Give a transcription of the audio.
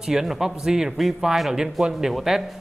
Chiến, rồi PUBG, rồi Free Fire, rồi Liên Quân đều có test.